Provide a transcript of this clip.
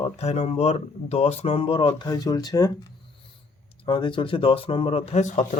অধ্যায় নম্বর 10 নম্বর অধ্যায় চলছে আমাদের, চলছে 10 নম্বর অধ্যায় 17।